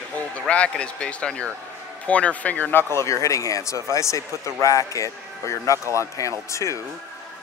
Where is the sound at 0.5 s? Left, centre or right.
Centre.